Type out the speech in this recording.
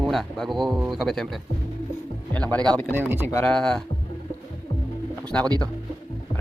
Muna bago ko ikabit siyempre. Yan lang, balik kakabit ko na yung heatsink para tapos na ako dito. Para